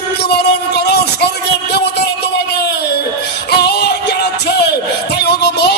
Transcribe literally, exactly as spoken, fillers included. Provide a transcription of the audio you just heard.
মৃত্যুবরণ করো, স্বর্গের দেবতারা তোমাকে আহ্বান জানাচ্ছে। তাই ওগো।